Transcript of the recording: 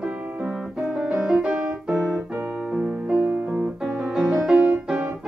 (no speech)